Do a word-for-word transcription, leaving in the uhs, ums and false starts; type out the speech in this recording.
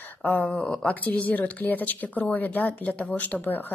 Активизирует клеточки крови, да, для того, чтобы